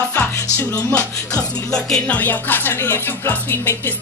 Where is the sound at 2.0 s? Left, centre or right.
Left.